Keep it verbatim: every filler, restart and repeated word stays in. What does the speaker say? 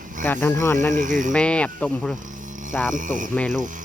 อากาศร้อนๆนั่นนี่คือแม่ต้มสามตู่แม่ลูก